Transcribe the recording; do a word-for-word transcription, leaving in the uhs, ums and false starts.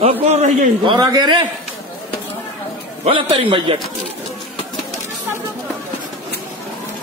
अब कौन रह गई? और आगे रे बोला तेरी मैया।